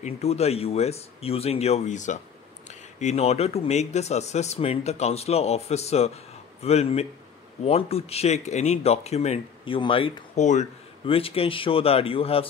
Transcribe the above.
into the US using your visa. In order to make this assessment, the consular officer will want to check any document you might hold which can show that you have